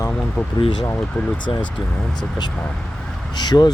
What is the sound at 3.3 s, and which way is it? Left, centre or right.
Speech, left.